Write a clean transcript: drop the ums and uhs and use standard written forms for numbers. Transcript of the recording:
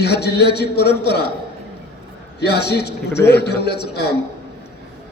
ह्या जिल्ह्याची परंपरा ही अशीच उज्ज्वल ठेवण्याचं काम.